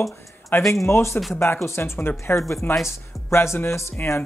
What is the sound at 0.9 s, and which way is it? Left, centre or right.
Speech, left.